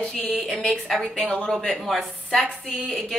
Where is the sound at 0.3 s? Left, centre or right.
Centre.